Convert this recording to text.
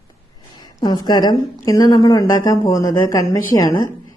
നമസ്കാരം. ഇന്ന് നമ്മൾ ഉണ്ടാക്കാൻ പോകുന്നത് കൺമഷിയാണ്.